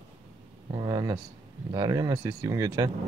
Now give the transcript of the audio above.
O velnias, dar vienas įsijungė čia.